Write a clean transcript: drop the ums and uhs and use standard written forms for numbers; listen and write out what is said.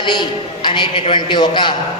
అనేటటువంటి ఒక